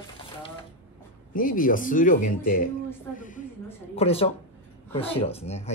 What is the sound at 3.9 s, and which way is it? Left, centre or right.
Speech, centre.